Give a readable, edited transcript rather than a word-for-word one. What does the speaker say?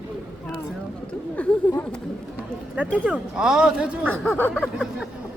안녕하세요. 나 태주. 아, 태주. 태주.